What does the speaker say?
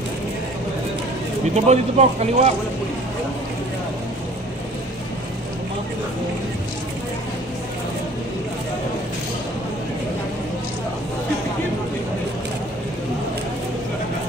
Dito po, kaliwa.